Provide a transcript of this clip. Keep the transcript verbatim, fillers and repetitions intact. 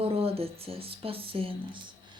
Богородице, спаси нас.